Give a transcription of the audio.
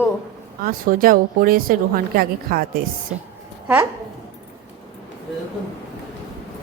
মা সোজা ওপরে এসে রোহানকে আগে খাওয়াতে এসছে। হ্যাঁ।